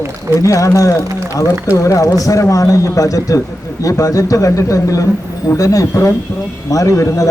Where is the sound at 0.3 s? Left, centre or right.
Left.